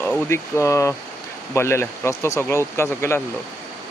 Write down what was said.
उदीक भरलेलें, रस्तो सगळो उदका सकयल आसलो.